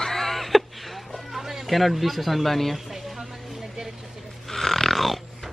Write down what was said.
Cannot be Susan Bania.